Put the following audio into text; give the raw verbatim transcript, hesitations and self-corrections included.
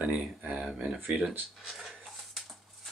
Any um, interference.